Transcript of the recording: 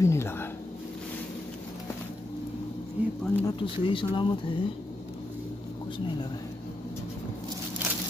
भी नहीं लगा। ये पंडा तो सही सलामत है, कुछ नहीं लगा है।